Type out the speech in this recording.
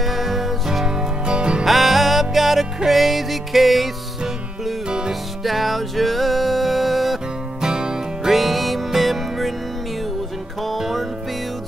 I've got a crazy case of blue nostalgia, remembering mules and cornfields.